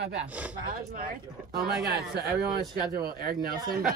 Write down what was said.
Oh my God, so everyone was skeptical. Eric Nelson.